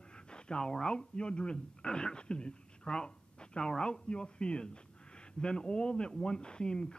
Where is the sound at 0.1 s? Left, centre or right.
Left.